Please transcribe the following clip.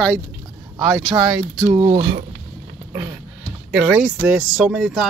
I tried to erase this so many times.